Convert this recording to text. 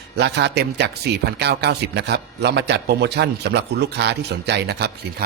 ราคาเต็มจาก 4,990 นะครับ เรามาจัดโปรโมชั่นสำหรับคุณลูกค้าที่สนใจนะครับสินค้า